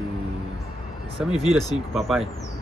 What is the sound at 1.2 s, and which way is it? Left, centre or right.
Speech, centre.